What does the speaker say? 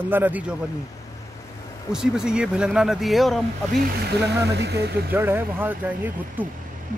गंगा नदी जो बनी उसी में से ये भिलंगना नदी है और हम अभी इस भिलंगना नदी के जो जड़ है वहाँ जाएंगे घुत्तू।